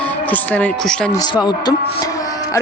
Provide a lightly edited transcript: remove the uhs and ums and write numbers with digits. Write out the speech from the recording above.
Kuştan cinsi falan unuttum.